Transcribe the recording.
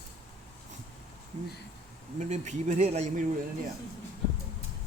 มันเป็นผีประเทศอะไรยังไม่รู้เลยนะเนี่ย